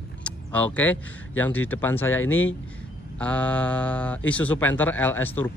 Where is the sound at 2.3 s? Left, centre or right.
Left.